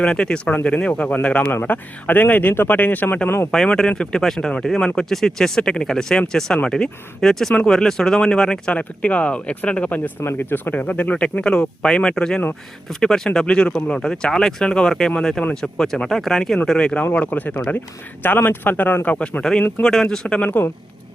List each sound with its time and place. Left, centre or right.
0.0 s speech: centre; by 3.2 s left
3.2 s speech: left
3.8 s speech: centre
8.7 s speech: left
10.3 s speech: left; by 16.6 s centre
16.7 s speech: centre
17.0 s speech: left
19.4 s speech: centre
20.2 s speech: left